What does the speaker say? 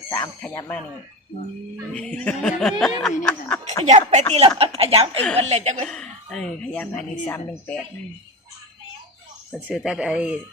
3ขยับมานี่ ขยับไปตีละขยับไปหมดเลยจังเลย เออขยับมานี่318เพิ่นซื้อแต่ไอ้